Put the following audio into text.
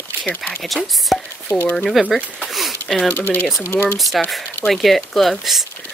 Care packages for November. I'm gonna get some warm stuff, blanket, gloves.